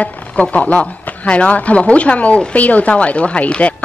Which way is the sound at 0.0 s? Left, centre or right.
Left.